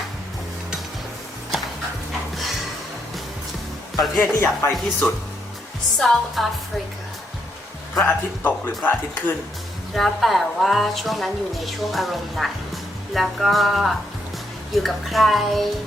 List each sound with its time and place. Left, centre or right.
2.3 s music: centre
4.2 s speech: left
6.0 s speech: centre
8.0 s speech: left
9.9 s speech: centre